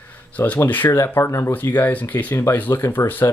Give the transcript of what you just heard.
So I just wanted to share that part number with you guys in case anybody's looking for a set